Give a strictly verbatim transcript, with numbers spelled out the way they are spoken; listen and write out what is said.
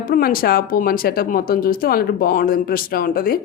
మన షాపు, మన సెటప్ మొత్తం చూస్తే వాళ్ళకి బాగుంటుంది, ఇంట్రెస్ట్గా ఉంటుంది.